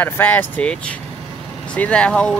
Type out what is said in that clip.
Got a Fastitch. See that hole